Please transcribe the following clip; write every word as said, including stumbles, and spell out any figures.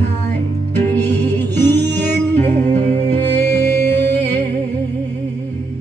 갈 길이 있네.